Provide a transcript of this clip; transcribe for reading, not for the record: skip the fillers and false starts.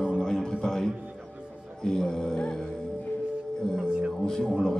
On n'a rien préparé et on l'aurait.